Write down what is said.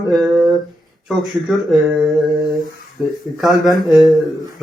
Çok şükür kalben.